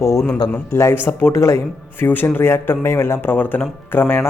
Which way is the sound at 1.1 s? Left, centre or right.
Left.